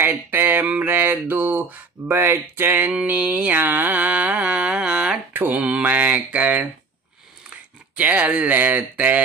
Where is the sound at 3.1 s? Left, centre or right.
Right.